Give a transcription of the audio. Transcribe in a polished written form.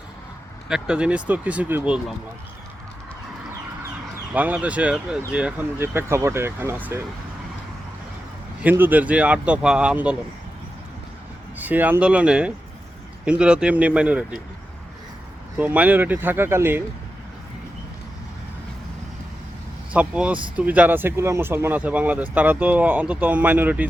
একটা জিনিস তো কিছুই বুঝলাম না, বাংলাদেশের যে এখন যে প্রেক্ষাপটে এখানে আছে হিন্দুদের যে 8 দফা আন্দোলন, সেই আন্দোলনে হিন্দুরা তো এমনি মাইনরিটি, তো মাইনরিটি থাকাকালীন সাপোজ তুমি যারা সেকুলার মুসলমান আছে বাংলাদেশ, তারা তো অন্তত মাইনরিটি।